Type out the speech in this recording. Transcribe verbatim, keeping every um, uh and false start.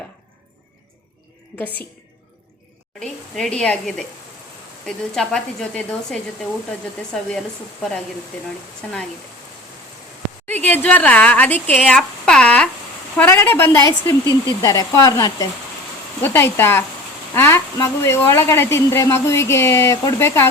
ಗಸಿ ನೋಡಿ, ರೆಡಿಯಾಗಿದೆ ಇದು. ಚಪಾತಿ ಜೊತೆ, ದೋಸೆ ಜೊತೆ, ಊಟದ ಜೊತೆ ಸವಿಯಲು ಸೂಪರ್ ಆಗಿರುತ್ತೆ ನೋಡಿ, ಚೆನ್ನಾಗಿದೆ. ಮಗುವಿಗೆ ಜ್ವರ, ಅದಕ್ಕೆ ಅಪ್ಪ ಹೊರಗಡೆ ಬಂದು ಐಸ್ ಕ್ರೀಮ್ ತಿಂತಿದ್ದಾರೆ ಕಾರ್ನಟ್, ಗೊತ್ತಾಯ್ತಾ? ಆ ಮಗುವಿ ಒಳಗಡೆ ತಿಂದ್ರೆ ಮಗುವಿಗೆ ಕೊಡ್ಬೇಕಾ.